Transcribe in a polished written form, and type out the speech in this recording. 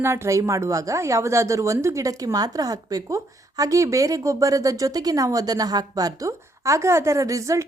Try ಮಾಡುವಾಗ ಯಾವುದಾದರೂ ಒಂದು ಗಿಡಕ್ಕೆ ಮಾತ್ರ ಹಾಕಬೇಕು. ಹಾಗೆಯೇ ಬೇರೆ ಗೊಬ್ಬರದ ಜೊತೆಗೆ ನಾವು ಅದನ್ನು ಹಾಕಬಾರ್ದು. ಆಗ ಅದರ ರಿಸಲ್ಟ್.